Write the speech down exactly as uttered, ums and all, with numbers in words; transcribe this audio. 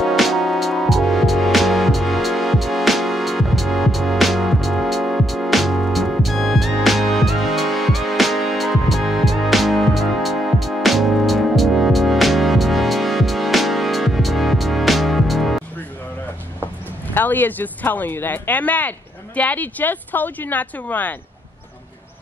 Ellie is just telling you that. Emmett, Daddy just told you not to run.